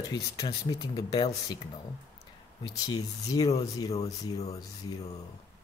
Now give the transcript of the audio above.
It's transmitting a bell signal, which is 0 0 0 0.